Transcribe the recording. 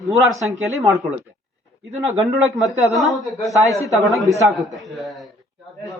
ನೂರಾರು ಸಂಖ್ಯೆಯಲ್ಲಿ ಮಾಡ್ಕೊಳ್ಳುತ್ತೆ. ಇದನ್ನ ಗಂಡುಳಕ್ಕೆ ಮತ್ತೆ ಅದನ್ನ ಸಾಯಿಸಿ ತಗೊಂಡೋಗಿ ಬಿಸಾಕುತ್ತೆ.